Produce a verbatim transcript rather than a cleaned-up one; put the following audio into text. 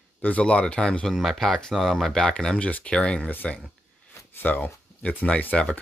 There's a lot of times when my pack's not on my back and I'm just carrying this thing. So it's nice to have a